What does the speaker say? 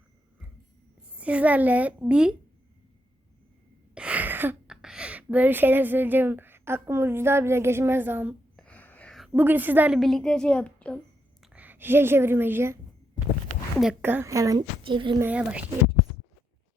Sizlerle bir böyle şeyler söyleyeceğim. Aklım ucundan bile geçmez ama. Bugün sizlerle birlikte şey yapacağım. Şişe çevirmece. Bir dakika, hemen çevirmeye başlayacağız.